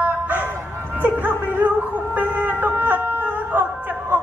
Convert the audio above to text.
จึงทำให้ลูกของแม่ต้องพลัดพรากออกจากอก